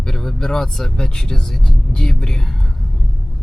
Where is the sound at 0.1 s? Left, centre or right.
Centre.